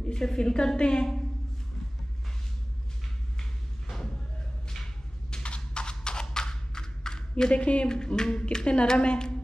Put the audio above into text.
इसे फिल करते हैं। ये देखें कितने नरम है।